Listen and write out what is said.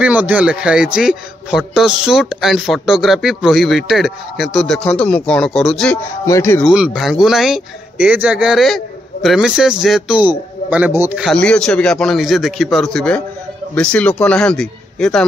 ବି ମଧ୍ୟ ଲେଖା ହେଇଛି, "Photoshoot and photography prohibited." କିନ୍ତୁ ଦେଖନ୍ତୁ ମୁଁ କ'ଣ କରୁଛି। ମୁଁ ଏଠି ରୁଲ୍ ଭାଙ୍ଗୁ ନାହିଁ। ଏ ଜାଗାରେ ପ୍ରେମିସେସ୍ ଯେହେତୁ ମାନେ ବହୁତ ଖାଲି ଅଛି ଅବିକା, ଆପଣ ନିଜେ ଦେଖିପାରୁଥିବେ, ବେଶୀ ଲୋକ ନାହାନ୍ତି। ଇଏ ତ।